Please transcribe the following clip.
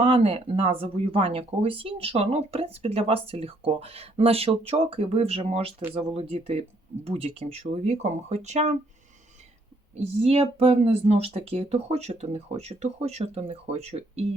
Плани на завоювання когось іншого, ну, в принципі, для вас це легко. На щелчок, і ви вже можете заволодіти будь-яким чоловіком. Хоча є певне, знову ж таки, то хочу, то не хочу, то хочу, то не хочу. І